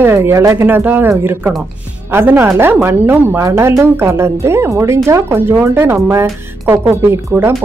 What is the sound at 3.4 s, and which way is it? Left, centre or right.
Speech, right.